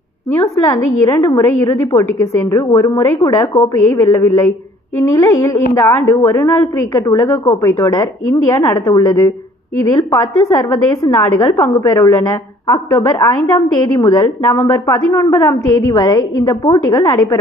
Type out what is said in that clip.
New Zealand 2 முறை இறுதிப் போட்டிக்கு சென்று ஒரு முறை கூட கோப்பையை வெல்லவில்லை. இந்நிலையில் இந்த ஆண்டு ஒருநாள் கிரிக்கெட் உலகக்கோப்பை தொடர் இந்தியா நடத்தவுள்ளது. இதில் 10 சர்வதேச நாடுகள் பங்கு பெறவுள்ளன. அக்டோபர் 5ஆம் தேதி முதல் நவம்பர் 19ஆம் தேதி வரை இந்த போட்டிகள் நடைபெற.